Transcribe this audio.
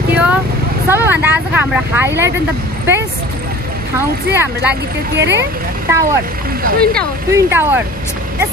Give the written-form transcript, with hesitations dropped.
त्यो सबैभन्दा आजको हाम्रो highlight and the best ठाउँ चाहिँ हाम्रो लागि त्यो के अरे tower, twin tower.